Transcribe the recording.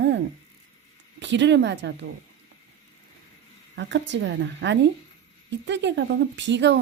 비를 맞아도 아깝지가 않아. 아니, 이 뜨개 가방은 비가